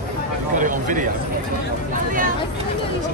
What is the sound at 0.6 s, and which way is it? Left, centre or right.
Speech, right.